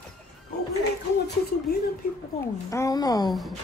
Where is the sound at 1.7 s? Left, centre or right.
Left.